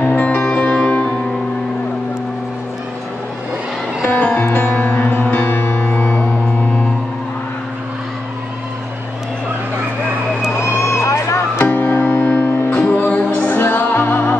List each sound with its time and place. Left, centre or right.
0.0 s music: left
4.0 s music: left
5.1 s music: left
10.6 s vehicle: left
11.5 s music: left